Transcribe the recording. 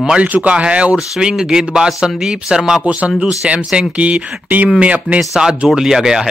मिल चुका है और स्विंग गेंदबाज संदीप शर्मा को संजू सैमसन की टीम में अपने साथ जोड़ लिया गया है।